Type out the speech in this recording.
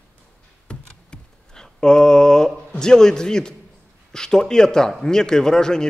Делает вид, что это некое выражение.